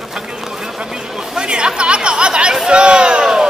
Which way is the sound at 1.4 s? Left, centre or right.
Right.